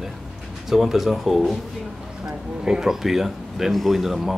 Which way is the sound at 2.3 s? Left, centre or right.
Centre.